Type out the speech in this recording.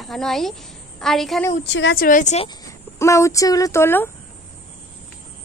দেখানো হয়নি। আর এখানে উচ্ছে গাছ রয়েছে, মা উচ্ছেগুলো তোলো।